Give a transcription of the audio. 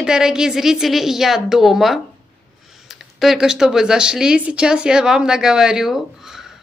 Дорогие зрители, я дома. Только что мы зашли, сейчас я вам наговорю.